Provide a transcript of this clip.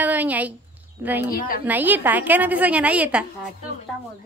Doña Nayita, ¿qué nos dice doña Nayita? Aquí estamos.